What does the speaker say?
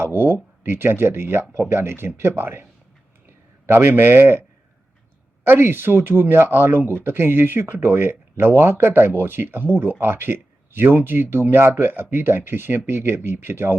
ကိုဒီကျမ်းချက်တွေအရဖော်ပြနေခြင်းဖြစ်ပါတယ်။ဒါပေမဲ့အဲ့ဒီဆိုးကျိုးများအားလုံးကိုသခင်ယေရှုခရစ်တော်ရဲ့လက်ဝါးကပ်တိုင်ပေါ်ရှိအမှုတော်အားဖြင့်ယုံကြည်သူများအတွက်အပြီးတိုင်ဖြေရှင်းပေးခဲ့ပြီးဖြစ်ကြောင်း။